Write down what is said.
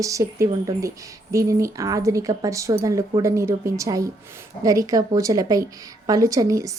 శక్తి ఉంటుంది. దీనిని ఆధునిక పరిశోధనలు కూడా నిరూపించాయి. గరిక పూజలపై పలుచని.